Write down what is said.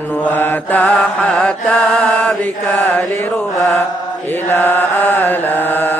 وتحت بك لربا إلى آلاء.